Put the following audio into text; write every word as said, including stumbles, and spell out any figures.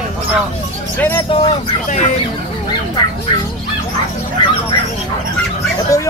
Opo. Then ito, ito. Ito.